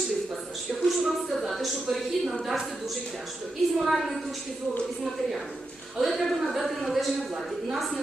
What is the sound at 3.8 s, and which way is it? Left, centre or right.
Speech, centre.